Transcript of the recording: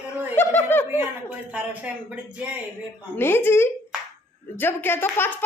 नहीं जी, जब क्या तो पाँच।